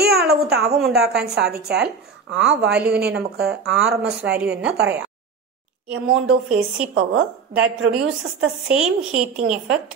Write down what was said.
അളവ് താപമുണ്ടാക്കാൻ സാധിച്ചാൽ ആ വാല്യൂവിനെ നമുക്ക് RMS value എന്ന് പറയാം. Amount of AC power that produces the same heating effect.